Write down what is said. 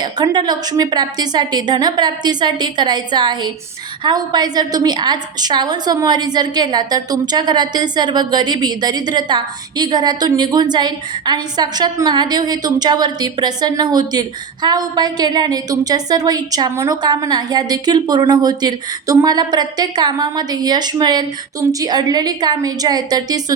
अखंड लक्ष्मी प्राप्तीसाठी, धनप्राप्तीसाठी करायचा आहे. हा उपाय जर तुम्ही आज श्रावण सोमवारी जर केला तर तुमच्या घरातील सर्व गरिबी, दरिद्रता ही घरातून निघून जाईल आणि साक्षात महादेव हे तुमच्यावरती प्रसन्न होतील. हा उपाय केल्याने तुमच्या सर्व इच्छा, मनोकामना ह्या देखील पूर्ण होतील. तुम्हाला प्रत्येक कामामध्ये यश मिळेल. तुमची अडलेली कामे जी आहेत तर ती.